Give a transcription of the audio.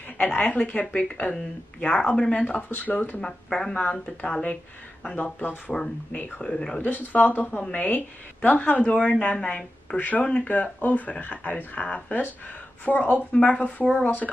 En eigenlijk heb ik een jaarabonnement afgesloten, maar per maand betaal ik aan dat platform €9. Dus het valt toch wel mee. Dan gaan we door naar mijn persoonlijke overige uitgaves. Voor openbaar vervoer was ik